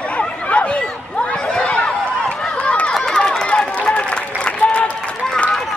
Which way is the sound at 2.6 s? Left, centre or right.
Left.